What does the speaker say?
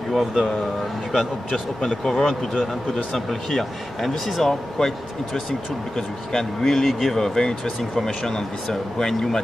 You can just open the cover and put the sample here. And this is a quite interesting tool because we can really give a very interesting information on this brand new